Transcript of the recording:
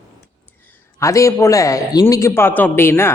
அதே போல் இன்றைக்கி பார்த்தோம் அப்படின்னா.